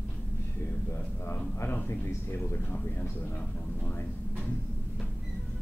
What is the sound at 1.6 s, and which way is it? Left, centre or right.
Speech, left.